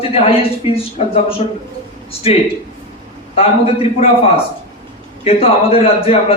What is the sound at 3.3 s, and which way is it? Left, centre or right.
Speech, left.